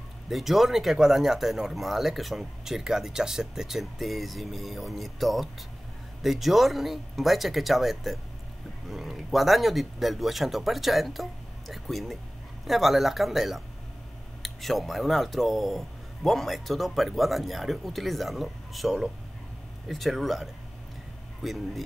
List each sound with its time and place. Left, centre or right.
0.3 s speech: centre